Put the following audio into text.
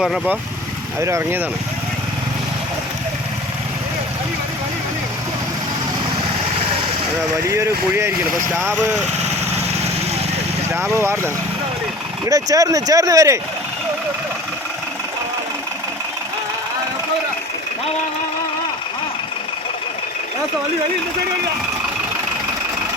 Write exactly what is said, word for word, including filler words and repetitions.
പറഞ്ഞപ്പോൾ അവരിറങ്ങിയതാണ്. അവിടെ വലിയൊരു കുഴിയായിരിക്കണം. അപ്പോൾ സ്ലാബ് സ്ലാബ് വാർന്ന ഇവിടെ ചേർന്ന് ചേർന്ന് വരെ. வலி வலி இந்த சைடு.